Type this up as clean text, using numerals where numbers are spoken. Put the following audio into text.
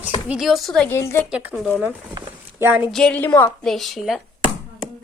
Videosu da gelecek yakında onun. Yani Jerry Limo adlı eşiyle.